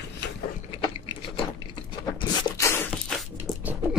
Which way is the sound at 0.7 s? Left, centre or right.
Left.